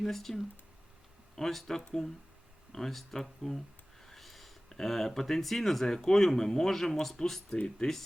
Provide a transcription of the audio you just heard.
Ось таку. Ось таку. Потенційно за якою ми можемо спуститись.